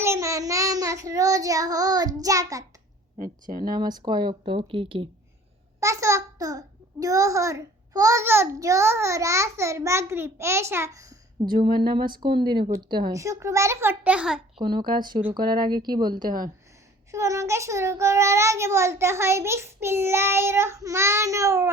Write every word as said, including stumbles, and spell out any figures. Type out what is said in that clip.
কালেমা, নামাজ, রোজা, হজ, যাকাত। আচ্ছা, নামাজ কয় ওয়াক্ত, কি কি? পাঁচ ওয়াক্ত, জোহর, ফজর, জোহর, আসর, মাগরিব, এশা। জুমার নামাজ কোন দিনে পড়তে হয়? শুক্রবারে পড়তে হয়। কোনো কাজ শুরু করার আগে কি বলতে হয়? কোনো শুরু করার আগে বলতে হয় বিসমিল্লাহির রহমানির।